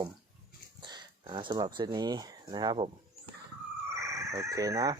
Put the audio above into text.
สำหรับเซตนี้นะครับผม โอเคนะ